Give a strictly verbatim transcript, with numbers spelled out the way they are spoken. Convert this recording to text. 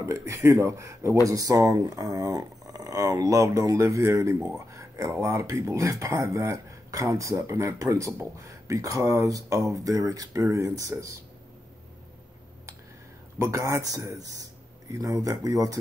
It. You know, there was a song, uh, uh, Love Don't Live Here Anymore. And a lot of people live by that concept and that principle because of their experiences. But God says, you know, that we ought to